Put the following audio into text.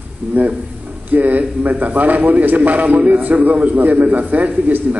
Ναι. Και μεταφέρθηκε παραμονή της 7ης Μαρτίου. Και μεταφέρθηκε στην